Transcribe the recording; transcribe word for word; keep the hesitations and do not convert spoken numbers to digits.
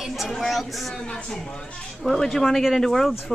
Into Worlds. What would you want to get into Worlds for?